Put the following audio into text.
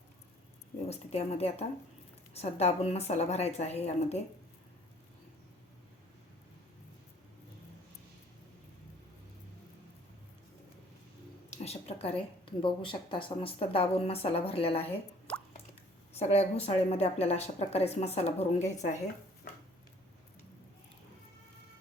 व्यवस्थित यामध्ये आता असा दाबून मसाला भरायचा आहे यामध्ये. अशा प्रकारे तुम्ही बघू शकता, असा मस्त दाबून मसाला भरलेला आहे. सगळ्या घोसाळेमध्ये आपल्याला अशा प्रकारेच मसाला भरून घ्यायचा आहे.